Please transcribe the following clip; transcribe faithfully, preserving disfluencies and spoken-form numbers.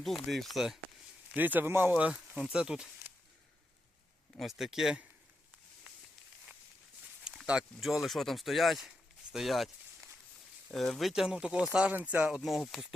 Де і все. Дивіться, вимав, е, вон це тут ось таке. Так, бджоли що там стоять? Стоять. Е, Витягнув такого саженця одного пустого.